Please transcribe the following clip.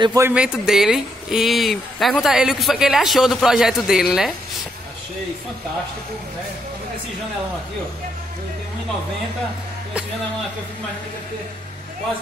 Depoimento dele e perguntar a ele o que foi que ele achou do projeto dele, né? Achei fantástico, né? Esse janelão aqui, ó, eu tenho 1,90, então esse janelão aqui eu fico imaginando que deve ter quase